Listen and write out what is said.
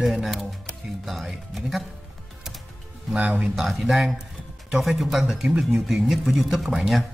Đề nào hiện tại, những cái cách nào hiện tại thì đang cho phép chúng ta có thể kiếm được nhiều tiền nhất với YouTube các bạn nha.